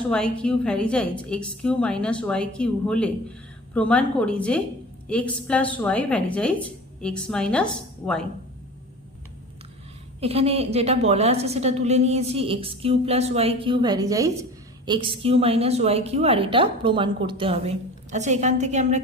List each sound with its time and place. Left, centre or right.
0.1 s a woman's voice: centre
10.2 s a woman's voice: right